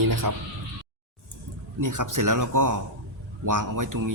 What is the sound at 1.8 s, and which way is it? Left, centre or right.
Speech, right.